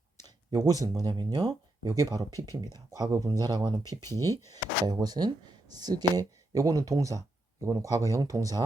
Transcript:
요것은 뭐냐면요. 요게 바로 PP입니다. 과거 분사라고 하는 PP. 자, 요것은 쓰게, 요거는 동사, 요거는 과거형 동사.